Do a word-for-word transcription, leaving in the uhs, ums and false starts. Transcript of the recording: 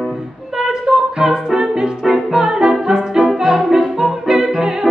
Welt, du kannst mir nicht gefallen, hast dich förmlich umgekehrt.